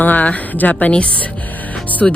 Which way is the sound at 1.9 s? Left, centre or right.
Left.